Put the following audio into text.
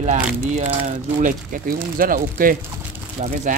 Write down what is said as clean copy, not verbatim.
Làm đi du lịch cái thứ cũng rất là ok. Và cái giá.